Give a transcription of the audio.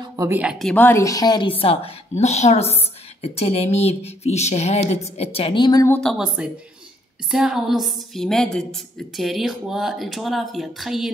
وباعتباري حارسة نحرس التلاميذ في شهادة التعليم المتوسط، ساعة ونص في مادة التاريخ والجغرافيا. تخيل.